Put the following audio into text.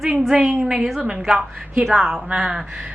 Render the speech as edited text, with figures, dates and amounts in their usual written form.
จริงๆ ในที่สุดมันก็ฮิตแล้วนะคะ